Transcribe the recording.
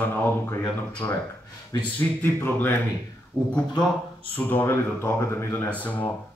Odluka jednog čoveka. Već svi ti problemi ukupno su doveli do toga da mi donesemo